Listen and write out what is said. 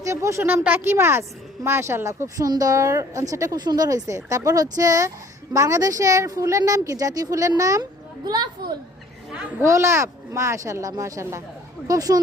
জাতীয় পশু নাম টাকি মাছ। মাশাআল্লাহ, খুব সুন্দর, আনসারটা খুব সুন্দর হয়েছে। তারপর হচ্ছে বাংলাদেশের ফুলের নাম কি? জাতীয় ফুলের নাম? গোলাপ ফুল। গোলাপ। মাশাআল্লাহ মাশাআল্লাহ, খুব সুন্দর।